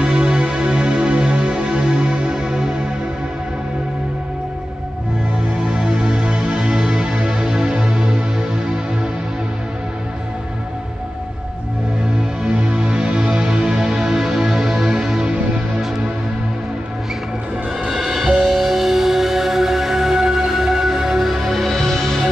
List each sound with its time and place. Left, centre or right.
0.0 s music: right
5.8 s music: centre
12.4 s music: right
17.8 s music: centre
21.6 s music: centre